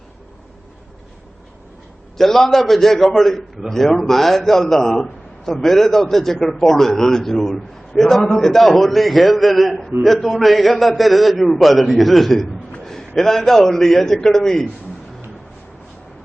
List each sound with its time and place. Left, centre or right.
2.1 s a man's voice: centre